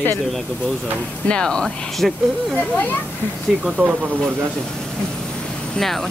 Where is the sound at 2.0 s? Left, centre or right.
Centre.